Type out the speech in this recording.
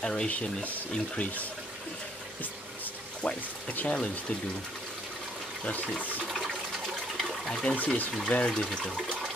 Aeration is increased. It's quite a challenge to do because I can see it's very difficult.